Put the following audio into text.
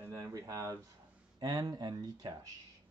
And then we have N and Nikash.